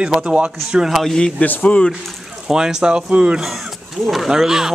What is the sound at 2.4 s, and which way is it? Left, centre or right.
Speech, centre.